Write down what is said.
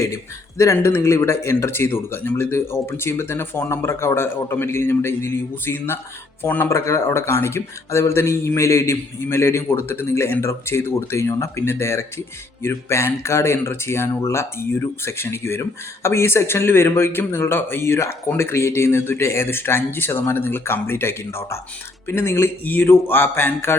ഐഡിയും, ഇത് രണ്ടും നിങ്ങൾ ഇവിടെ എന്റർ ചെയ്ത് കൊടുക്കുക. നമ്മളിത് ഓപ്പൺ ചെയ്യുമ്പോൾ തന്നെ ഫോൺ നമ്പറൊക്കെ അവിടെ ഓട്ടോമാറ്റിക്കലി നമ്മുടെ ഇതിൽ യൂസ് ചെയ്യുന്ന ഫോൺ നമ്പറൊക്കെ അവിടെ കാണിക്കും. അതേപോലെ തന്നെ ഇമെയിൽ ഐഡിയും കൊടുത്തിട്ട് നിങ്ങൾ എന്റർ ചെയ്ത് കൊടുത്തു കഴിഞ്ഞാൽ പിന്നെ ഡയറക്റ്റ് ഈ ഒരു pan card enter ചെയ്യാനുള്ള ഈ ഒരു സെക്ഷനിലേക്ക് വരും. അപ്പോൾ ഈ സെക്ഷനിൽ വരുമ്പോഴേക്കും നിങ്ങളുടെ ഈ ഒരു അക്കൗണ്ട് ക്രിയേറ്റ് ചെയ്യുന്നതിന്റെ ഏകദേശം ഒരു 5% നിങ്ങൾ കംപ്ലീറ്റ് ആക്കിയിട്ടുണ്ടാവും കേട്ടോ. പിന്നെ നിങ്ങൾ ഈ ഒരു പാൻ കാർഡ്.